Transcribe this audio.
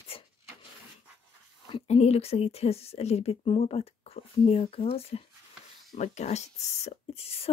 And he looks like he tells us a little bit more about the Court of Miracles. Oh my gosh, it's so.